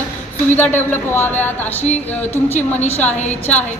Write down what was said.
सुविधा डेव्हलप व्हाव्यात अशी तुमची मनीषा आहे, इच्छा आहे.